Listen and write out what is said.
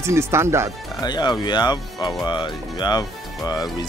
The standard. Yeah, we have.